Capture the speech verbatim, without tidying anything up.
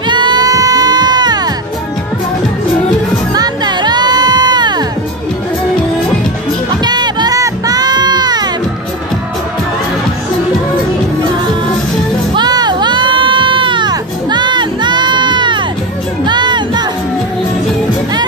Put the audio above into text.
맘대로. 오케이, 무릎 발. 와, 와. 난, 난, 난, 난.